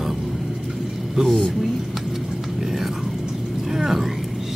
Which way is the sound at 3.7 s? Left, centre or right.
Centre.